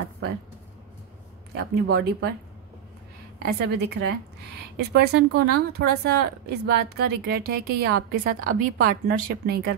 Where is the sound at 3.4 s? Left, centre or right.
Right.